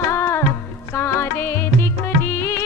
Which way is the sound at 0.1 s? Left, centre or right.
Left.